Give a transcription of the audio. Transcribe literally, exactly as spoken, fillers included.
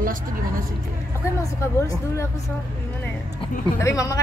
Bolos tuh gimana sih? Aku emang suka bolos dulu, aku so gimana ya? Tapi mama kan.